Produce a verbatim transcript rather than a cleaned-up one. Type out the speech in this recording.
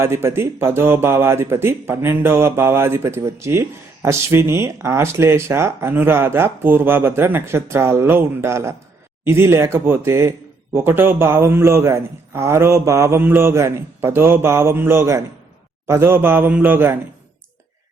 అధిపతి, పదో భావాధిపతి, పన్నెండవ భావాధిపతి వచ్చి అశ్విని, ఆశ్లేష, అనురాధ, పూర్వభద్ర నక్షత్రాల్లో ఉండాల. ఇది లేకపోతే ఒకటో భావంలో కానీ, ఆరో భావంలో కానీ, పదో భావంలో కానీ, పదో భావంలో కానీ.